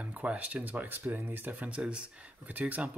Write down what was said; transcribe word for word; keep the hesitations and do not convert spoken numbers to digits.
Um, questions about explaining these differences. We've got two examples.